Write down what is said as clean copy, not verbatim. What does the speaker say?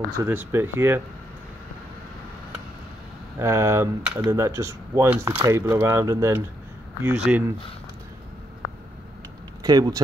Onto this bit here, and then that just winds the cable around, and then using cable.